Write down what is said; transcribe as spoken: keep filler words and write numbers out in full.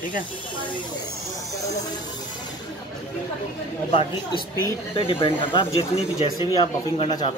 ठीक है। और बाकी स्पीड पे डिपेंड करता है, आप जितनी भी जैसे भी आप बफिंग करना चाहते।